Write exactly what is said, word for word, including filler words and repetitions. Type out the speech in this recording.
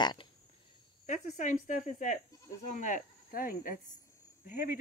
That's the same stuff as that is on that thing. That's heavy.